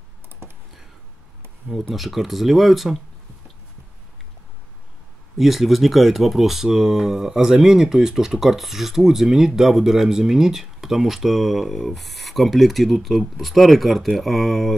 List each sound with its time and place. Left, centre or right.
0.4 s computer keyboard: right
1.9 s speech: centre
5.4 s speech: centre